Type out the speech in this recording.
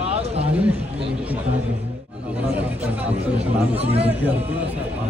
तारीख में एक किरदार रहा है। आप सलाम के लिए।